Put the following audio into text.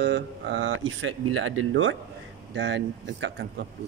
efek bila ada load dan lengkapkan komputer.